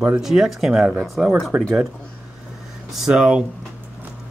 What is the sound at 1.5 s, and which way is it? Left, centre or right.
Speech, right.